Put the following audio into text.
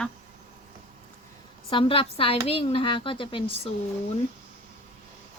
สำหรับสายวิ่งนะคะก็จะเป็น0